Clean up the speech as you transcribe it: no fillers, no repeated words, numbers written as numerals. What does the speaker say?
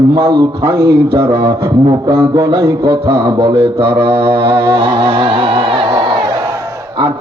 মাল খাই যারা, মোটা গলায় কথা বলে তারা। আর।